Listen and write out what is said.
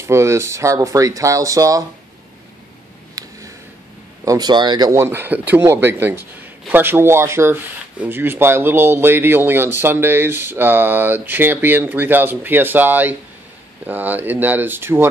For this Harbor Freight tile saw. I'm sorry, I got two more big things. Pressure washer. It was used by a little old lady only on Sundays. Champion 3000 PSI. In that is 200.